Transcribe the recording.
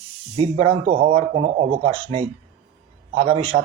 বিভ্রান্ত হওয়ার কোনো অবকাশ নেই। আগামী 7।